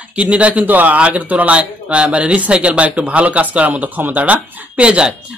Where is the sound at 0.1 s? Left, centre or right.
Right.